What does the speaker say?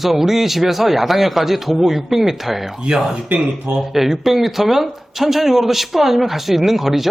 우선 우리 집에서 야당역까지 도보 600m예요. 이야, 600m. 예, 600m면 천천히 걸어도 10분 아니면 갈 수 있는 거리죠.